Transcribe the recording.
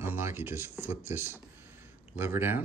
Unlock, you just flip this lever down.